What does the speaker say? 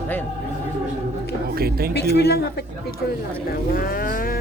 Ayun. Okay, thank you. Picture lang ha, picture lang. One.